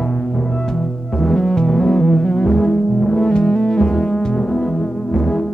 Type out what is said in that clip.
(no speech)